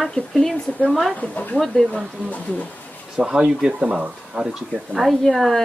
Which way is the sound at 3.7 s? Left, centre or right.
Right.